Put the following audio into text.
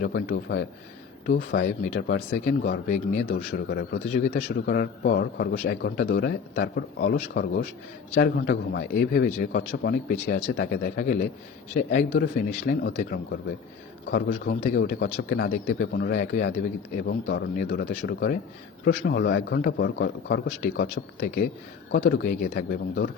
0.25 metre per second গড় বেগ নিয়ে দৌড় শুরু করে। প্রতিযোগিতা শুরু করার পর খরগোশ 1 ঘন্টা দৌড়ায়, তারপর অলস খরগোশ 4 ঘন্টা ঘুমায়, এই ভেবে যে কচ্ছপ অনেক পিছিয়ে আছে, তাকে দেখা গেলে সে এক দৌড়ে ফিনিশ লাইন অতিক্রম করবে। খরগোশ ঘুম থেকে উঠে কচ্ছপকে না দেখতে পেয়ে পুনরায় একই আদিবেগ এবং ত্বরণ নিয়ে দৌড়াতে শুরু করে। প্রশ্ন হলো, 1 ঘন্টা পর খরগোশটি কচ্ছপ থেকে কতটুকু এগিয়ে থাকবে এবং দৌড়